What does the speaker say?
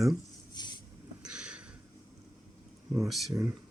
Ось він.